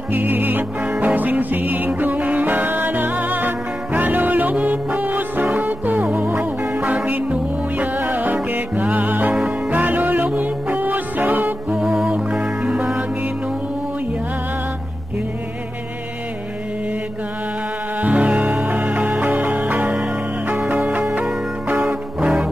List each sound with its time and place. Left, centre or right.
0.1 s music: right
11.7 s music: centre
18.0 s music: right
21.8 s music: centre